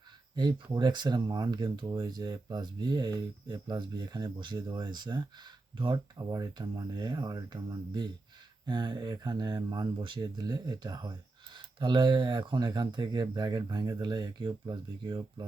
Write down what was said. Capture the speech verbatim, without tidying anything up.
এই ফোর এক্সের মান কিন্তু এই যে প্লাস বি, এই এ প্লাস বি এখানে বসিয়ে দেওয়া হয়েছে, ডট, আবার এটা মান এ আর এটা মান বি, এখানে মান বসিয়ে দিলে এটা হয়। তাহলে এখন এখান থেকে ব্র্যাকেট ভেঙে দিলে a cube plus b cube plus।